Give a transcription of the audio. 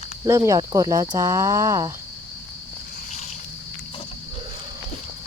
เริ่มหยอดกรดแล้วจ้า